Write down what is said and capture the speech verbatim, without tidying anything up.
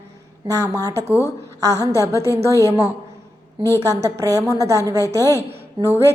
నా మాటకు అహం దెబ్బతిందో ఏమో. నీకంత ప్రేమ ఉన్న దానివైతే నువ్వే.